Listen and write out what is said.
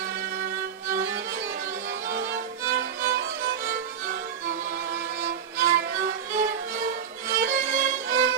(no speech)